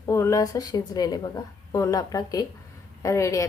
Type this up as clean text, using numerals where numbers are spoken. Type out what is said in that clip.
पूर्ण असं शिजलेलं आहे बघा, पूर्ण आपला केक रेडी आहे.